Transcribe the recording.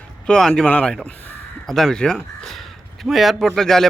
So 5 மணி நேரம் ஆகிடும். அதான் விஷயம். சும்மா ஏர்போர்ட்டில் ஜாலியாக.